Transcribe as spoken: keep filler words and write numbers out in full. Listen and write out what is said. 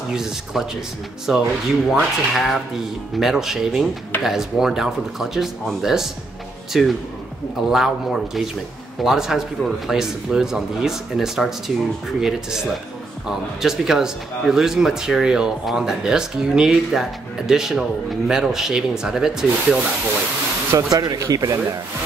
Uses clutches. So you want to have the metal shaving that is worn down from the clutches on this to allow more engagement. A lot of times people replace the fluids on these and it starts to create it to slip. Um, just because you're losing material on that disc, you need that additional metal shaving inside of it to fill that void. So it's better to keep it in there.